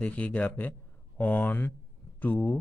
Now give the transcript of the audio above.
দেখি গ্রাফে 1 2।